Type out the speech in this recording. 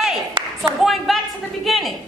So going back to the beginning.